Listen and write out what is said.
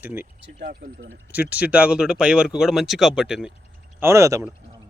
చిట్టాకులతో. చిట్టు చిట్టు ఆకులతో పై వరకు కూడా మంచి కాపు పట్టింది. అవునా కదా తమ్ముడు?